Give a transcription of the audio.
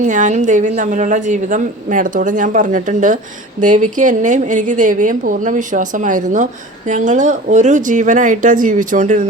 ഞാനും ദേവിയും തമ്മിലുള്ള ജീവിതം മേഡത്തോട് ഞാൻ പറഞ്ഞിട്ടുണ്ട്. ദേവിക്ക് എന്നെയും എനിക്ക് ദേവിയെയും പൂർണ്ണ വിശ്വാസമായിരുന്നു. ഞങ്ങൾ ഒരു ജീവനായിട്ടാണ് ജീവിച്ചുകൊണ്ടിരുന്നത്.